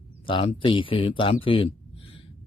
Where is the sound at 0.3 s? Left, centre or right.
Left.